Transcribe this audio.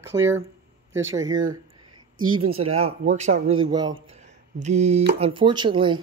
Clear, this right here evens it out, works out really well. Unfortunately,